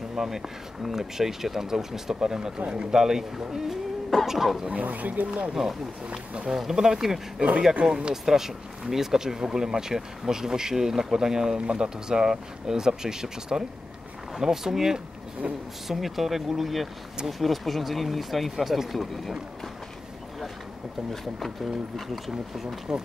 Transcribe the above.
Mamy przejście tam załóżmy 100 parę metrów dalej, to przechodzą, nie? No. No bo nawet nie wiem, wy jako Straż Miejska, czy wy w ogóle macie możliwość nakładania mandatów za przejście przez tory? No bo w sumie to reguluje załóżmy rozporządzenie ministra infrastruktury, nie? No tam jest tam te wykroczenie porządkowe.